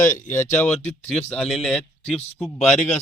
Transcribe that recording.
याच्यावरती थ्रिप्स आलेले आहेत. थ्रिप्स खूप बारीक.